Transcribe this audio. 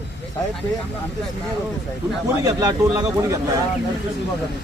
साहेब, ते आमचे सिनियर होते साहेब. तुम्ही कोणी घेतला टोल नाका? कोणी घेतला? हा, नरसी विभागाने.